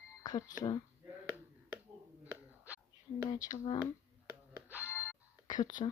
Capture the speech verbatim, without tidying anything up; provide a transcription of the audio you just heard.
Kötü. Şunu da açalım. Kötü.